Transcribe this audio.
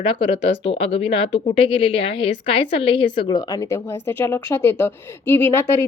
करत असतो, अगं वीणा, तू कुठे गेलेली आहेस? काय चाललंय हे सगळं? आणि तेव्हाच त्याच्या लक्षात येतं की वीणा तर